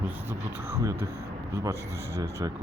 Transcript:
Bo to chuja tych. Zobaczcie, co się dzieje, człowieku.